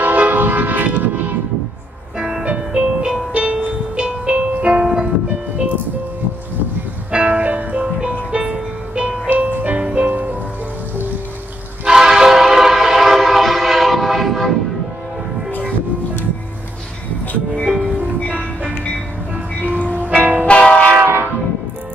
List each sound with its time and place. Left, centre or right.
0.0 s vehicle: right
2.1 s music: centre
7.1 s music: right
11.8 s train: centre
17.6 s music: centre
19.3 s music: right
19.8 s music: left
20.2 s music: right
20.4 s train: left
21.0 s train horn: right